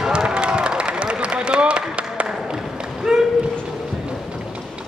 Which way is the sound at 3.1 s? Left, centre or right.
Centre.